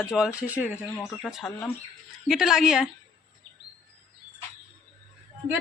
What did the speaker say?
জল শেষ হয়ে গেছে, আমি মোটরটা ছাড়লাম। গেটে লাগিয়ে আয়। গেট।